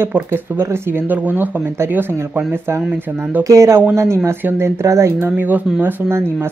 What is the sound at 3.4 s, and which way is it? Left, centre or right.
Speech, right.